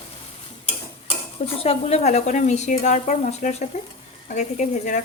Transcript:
কচু শাকগুলো ভালো করে মিশিয়ে দেওয়ার পর মশলার সাথে আগে থেকে ভেজে রাখা।